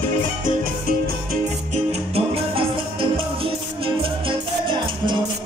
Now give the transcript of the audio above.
Tomé bastante para lucirme frente de ella, pero